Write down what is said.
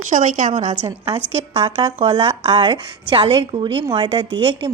সবাই কেমন আছেন? আজকে পাকা কলা আর চালের গুঁড়ি ময়দা দিয়ে একটি